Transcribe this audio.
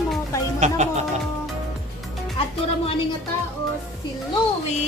Mo, pahimo na mo. Adto ra mo ani nga tao si Louie.